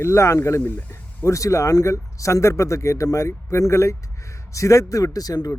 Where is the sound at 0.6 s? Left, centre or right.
Left.